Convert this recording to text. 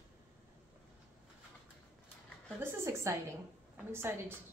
So this is exciting. I'm excited